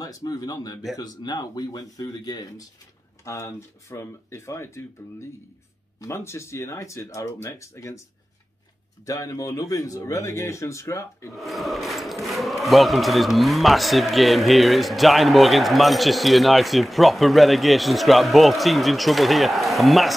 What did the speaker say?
Let's moving on then, because now we went through the games, and from, if I do believe, Manchester United are up next against Dynamo Nubbins, relegation scrap. Welcome to this massive game here. It's Dynamo against Manchester United, proper relegation scrap. Both teams in trouble here. A massive